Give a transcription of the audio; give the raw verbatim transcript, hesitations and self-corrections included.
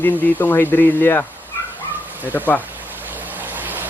Din ditong hydrilla. Ito pa.